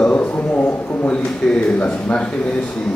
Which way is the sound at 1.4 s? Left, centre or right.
Centre.